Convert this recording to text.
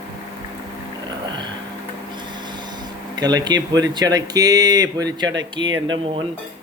കലക്കി പൊരിച്ചടക്കി പൊരിച്ചടക്കി എന്റെ മോൻ.